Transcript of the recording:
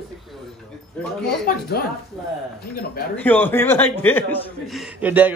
No, this bike's done. Ain't got no battery. Yo, leave it like this. Your dad.